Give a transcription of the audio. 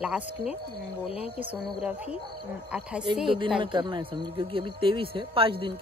Last में बोले हैं कि सोनोग्राफी 28 से 1-2 दिन में करना है समझो, क्योंकि अभी 23 है, 5 दिन।